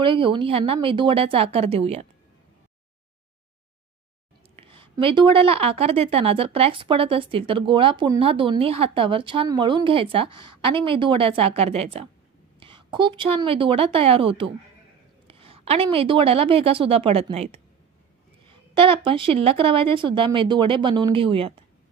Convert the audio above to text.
घेऊन ह्यांना मेदूवड्याचा आकार देऊयात. मेदूवड्याला आकार देताना जर क्रॅक्स पडत असतील तर गोळा पुन्हा दोन्ही हातावर छान मळून घ्यायचा आणि मेदूवड्याचा आकार द्यायचा. खूप छान मेदूवडा तयार होतो आणि मेदूवड्याला भेगासुद्धा पडत नाहीत. तर आपण शिल्लक रव्याचे सुद्धा मेदूवडे बनवून घेऊयात.